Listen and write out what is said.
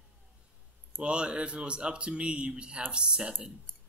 Well, if it was up to me, you would have 7.